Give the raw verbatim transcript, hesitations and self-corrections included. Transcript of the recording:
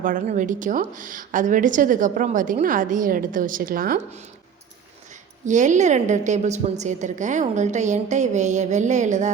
படன்னு வெடிக்கும். அது வெடித்ததுக்கப்புறம் பார்த்திங்கன்னா அதையும் எடுத்து வச்சுக்கலாம். எள் ரெண்டு டேபிள் ஸ்பூன் சேர்த்துருக்கேன். உங்கள்கிட்ட என்கிட்ட வெ வெள்ளை எள்ளு தான்.